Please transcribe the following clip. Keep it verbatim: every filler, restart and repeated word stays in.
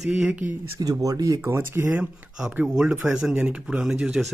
यही है कि इसकी जो बॉडी है कांच की है, आपके ओल्ड फैशन यानी कि पुराने जो जैसे।